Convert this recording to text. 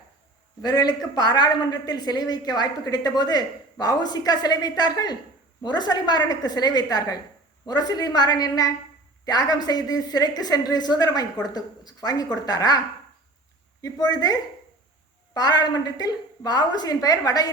இவர்களுக்கு பாராளுமன்றத்தில் சிலை வைக்க வாய்ப்பு கிடைத்தபோது வஉசிக்கா சிலை வைத்தார்கள்? முரசொலி மாறனுக்கு சிலை வைத்தார்கள். முரசொலி மாறன் என்ன தியாகம் செய்து சிறைக்கு சென்று சுதந்திரம் வாங்கி கொடுத்தாரா? இப்பொழுது பாராளுமன்றத்தில் வஉசியின் பெயர் வட